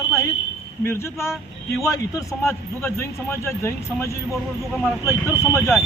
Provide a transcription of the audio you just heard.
नाहीत. मिरजेतला किंवा इतर समाज जो का जैन समाज आहे, जैन समाजाबरोबर जो का महाराष्ट्राला इतर समाज आहे.